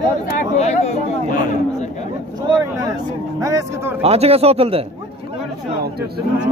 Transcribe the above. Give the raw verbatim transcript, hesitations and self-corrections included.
Qanchaga sotildi?